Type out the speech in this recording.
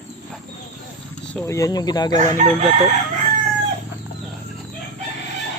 So yan yung ginagawa ni Lolo Dato.